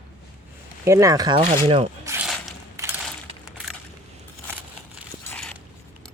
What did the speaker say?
เห็ดหน้าขาวค่ะพี่น้อง